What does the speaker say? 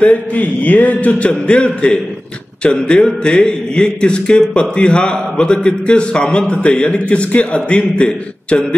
हैं कि ये जो चंदेल थे ये किसके पतिहा, मतलब किसके सामंत थे, यानी किसके अधीन थे। चंदेल।